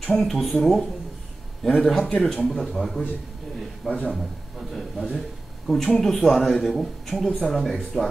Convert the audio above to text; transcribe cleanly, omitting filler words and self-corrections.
총 도수로 얘네들 합계를 전부 다 더할 거지? 네. 맞아, 안 맞아? 맞아요. 맞아? 그럼 총도수 알아야 되고 총도수 하려면 X도 알아야.